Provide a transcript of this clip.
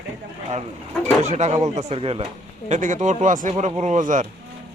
আর বেশি টাকা বলতেছে গেলে। এদিকে তো অটো আছে পরে পূর্ব বাজার।